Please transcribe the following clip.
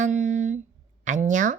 안녕.